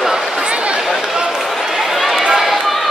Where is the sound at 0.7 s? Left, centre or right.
Centre.